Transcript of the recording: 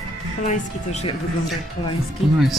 Polański też wygląda jak Polański. Nice.